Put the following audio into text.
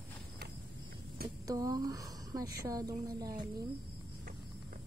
Ito, masyadong malalim.